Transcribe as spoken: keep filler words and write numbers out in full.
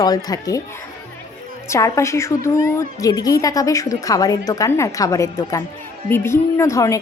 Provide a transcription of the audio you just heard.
Stall থাকে। চারপাশে শুধু যেদিকেই তাকাবে শুধু খাবারের দোকান আর খাবারের দোকান, বিভিন্ন ধরনের।